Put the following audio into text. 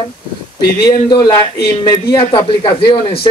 Pidiendo la inmediata aplicación en